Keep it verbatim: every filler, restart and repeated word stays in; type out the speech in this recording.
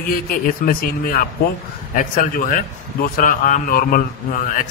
कि इस मशीन में आपको एक्सल जो है दूसरा आम नॉर्मल।